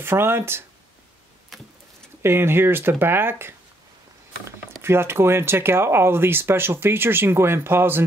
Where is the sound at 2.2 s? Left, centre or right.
Right.